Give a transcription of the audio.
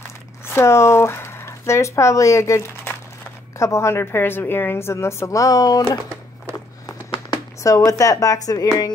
So there's probably a good couple hundred pairs of earrings in this alone. So with that box of earrings,